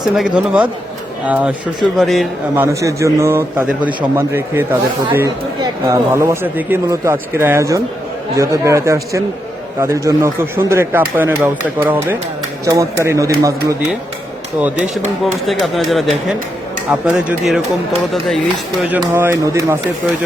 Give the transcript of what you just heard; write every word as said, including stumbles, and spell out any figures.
ভাইকে ধন্যবাদ। শ্বশুর বাড়ির মানুষের জন্য তাদের প্রতি সম্মান রেখে, তাদের প্রতি আহ, ভালোবাসা থেকে মূলত আজকের আয়োজন। যেহেতু বেড়াতে আসছেন, তাদের জন্য খুব সুন্দর একটা আপ্যায়নের ব্যবস্থা করা হবে চমৎকার এই নদীর মাছগুলো দিয়ে। তো দেশ এবং প্রবাস থেকে আপনারা যারা দেখেন, আপনাদের যদি এরকম তরতাজা ইলিশ প্রয়োজন হয়, নদীর মাছের প্রয়োজন।